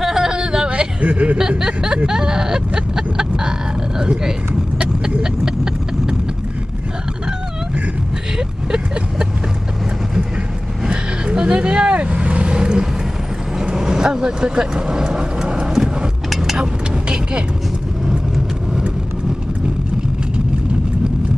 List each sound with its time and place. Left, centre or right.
0.0 s a sound: centre
0.3 s a sound: right
1.0 s speech: right
2.0 s vehicle: right
4.0 s speech: right
8.4 s vehicle: right
10.9 s vehicle: right
11.6 s vehicle: right
13.7 s speech: right